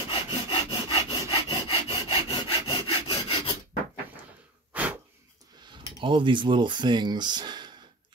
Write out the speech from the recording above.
All of these little things.